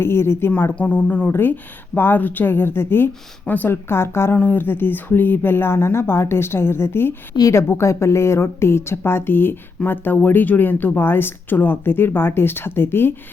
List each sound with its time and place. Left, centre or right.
0.0 s a woman's voice: left
0.5 s a woman's voice: left